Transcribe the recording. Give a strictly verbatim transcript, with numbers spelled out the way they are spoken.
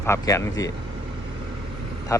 พับแขนจั่งซี้ ทัด